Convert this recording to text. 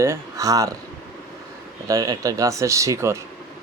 হাড়, এটা একটা গাছের শিকড়।